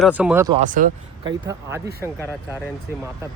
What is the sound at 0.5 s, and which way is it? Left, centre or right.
Speech, right.